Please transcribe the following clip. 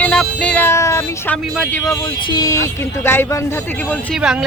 আপনারা, আমি শামীমা জেবা বলছি, কিন্তু গাইবান্ধা থেকে বলছি, বাংলা।